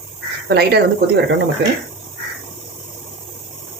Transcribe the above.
இப்போ லைட்டாக வந்து கொதி வரட்டும் நமக்கு.